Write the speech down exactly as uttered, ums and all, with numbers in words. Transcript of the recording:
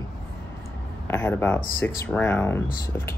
I had about six rounds of